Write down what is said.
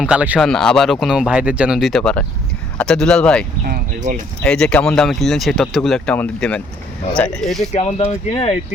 Collection আবারও কোনো ভাইদের যেন দিতে পারে। আচ্ছা দুলাল ভাই, হ্যাঁ ভাই বলেন। এই যে কেমন দামে কিনলেন সেই তথ্যগুলো একটু আমাদের দেবেন। এটা কেমন দামে কিনে? এই।